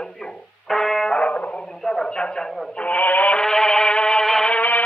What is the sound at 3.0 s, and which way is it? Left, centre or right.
Music, left.